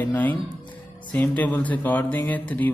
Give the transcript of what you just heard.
9, same table से काट देंगे, 3।